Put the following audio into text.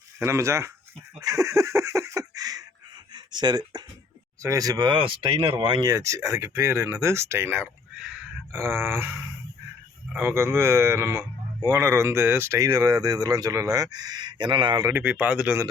என்ன மச்சான்? சரி. ஸோ இப்போ ஸ்டெய்னர் வாங்கியாச்சு. அதுக்கு பேர் என்னது? ஸ்டெய்னர். நமக்கு வந்து நம்ம ஓனர் வந்து ஸ்டெய்னர் அது இதெல்லாம் சொல்லலை. ஏன்னா நான் ஆல்ரெடி போய் பார்த்துட்டு வந்துட்டேன்.